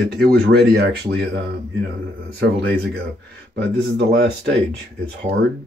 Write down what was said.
It was ready actually, several days ago, but this is the last stage. It's hard.